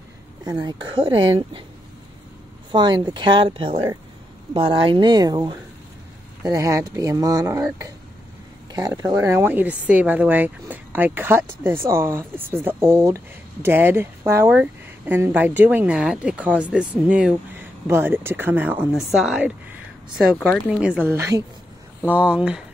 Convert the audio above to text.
And I couldn't find the caterpillar, but I knew that it had to be a monarch caterpillar. And I want you to see, by the way, I cut this off. This was the old dead flower, and by doing that, it caused this new bud to come out on the side. So gardening is a lifelong